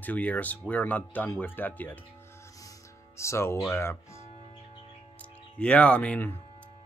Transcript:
2 years. We're not done with that yet. So, yeah, I mean,